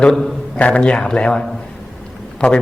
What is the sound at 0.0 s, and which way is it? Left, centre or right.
A man's voice, centre.